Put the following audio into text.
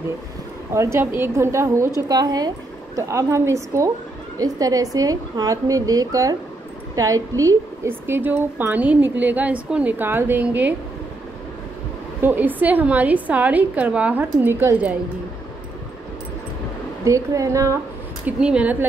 और जब 1 घंटा हो चुका है तो अब हम इसको इस तरह से हाथ में लेकर टाइटली इसके जो पानी निकलेगा इसको निकाल देंगे। तो इससे हमारी सारी कड़वाहट निकल जाएगी। देख रहे हैं ना आप कितनी मेहनत।